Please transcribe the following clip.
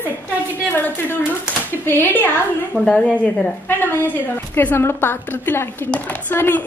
സെറ്റാക്കിയിട്ടേ വെള്ളത്തിടുള്ളൂ. എനിക്ക് പേടിയാവുന്നു. ഉണ്ടാവും, ഞാൻ ചെയ്തുതരാം. വേണ്ട, ഞാൻ ചെയ്തോളാം. നമ്മൾ പാത്രത്തിലാക്കിയിട്ടുണ്ട്. സോ.